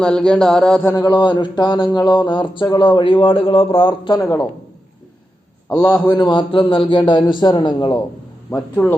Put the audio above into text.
നൽകേണ്ട ആരാധനകളോ അനുഷ്ഠാനങ്ങളോ നേർച്ചകളോ വഴിപാടുകളോ പ്രാർത്ഥനകളോ അള്ളാഹുവിന് മാത്രം നൽകേണ്ട അനുസരണങ്ങളോ മറ്റുള്ള